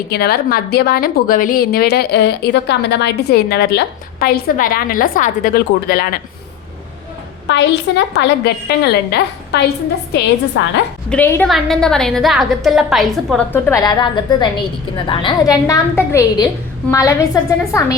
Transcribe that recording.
ഇരിക്കുന്നവർ, മദ്യപാനം, പുകവലി എന്നിവയുടെ ഇതൊക്കെ അമിതമായിട്ട് ചെയ്യുന്നവരിൽ പൈൽസ് വരാനുള്ള സാധ്യതകൾ കൂടുതലാണ്. പൈൽസിന് പല ഘട്ടങ്ങളുണ്ട്. പൈൽസിൻ്റെ സ്റ്റേജസ് ആണ്. ഗ്രേഡ് 1 എന്ന് പറയുന്നത് അകത്തുള്ള പൈൽസ് പുറത്തോട്ട് വരാതെ അകത്ത് തന്നെ ഇരിക്കുന്നതാണ്. രണ്ടാമത്തെ ഗ്രേഡിൽ മലവിസർജന സമയത്ത്